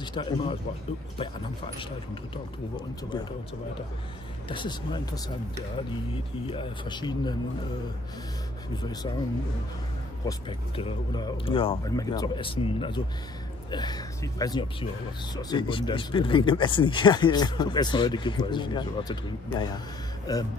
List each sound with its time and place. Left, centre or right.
0.0 s speech: centre
4.5 s speech: centre
6.4 s speech: centre
10.8 s speech: centre